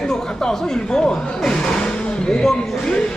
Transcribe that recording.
너 갔다 왔어, 일본? 5박 6일?